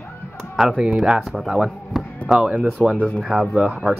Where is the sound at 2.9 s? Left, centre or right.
Centre.